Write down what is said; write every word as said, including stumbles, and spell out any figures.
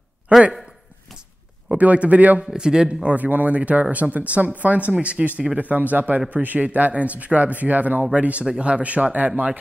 All right. Hope you liked the video. If you did, or if you want to win the guitar or something, some find some excuse to give it a thumbs up. I'd appreciate that. And subscribe if you haven't already so that you'll have a shot at my